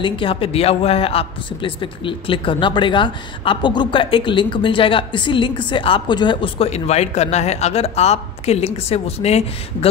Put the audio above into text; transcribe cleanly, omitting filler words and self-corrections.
Link यहाँ पे दिया हुआ है, आपको सिंपली इस पर क्लिक करना पड़ेगा। आपको ग्रुप का एक लिंक मिल जाएगा, इसी लिंक से आपको जो है उसको इनवाइट करना है। अगर आपके लिंक से उसने